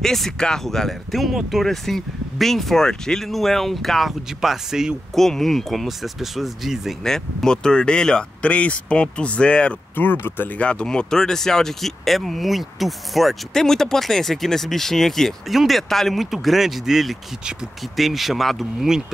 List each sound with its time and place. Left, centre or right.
0.0 s speech: centre
5.1 s speech: centre
7.1 s speech: centre
9.9 s speech: left
10.6 s speech: centre